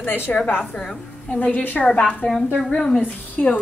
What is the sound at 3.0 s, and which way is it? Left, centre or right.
Speech, left.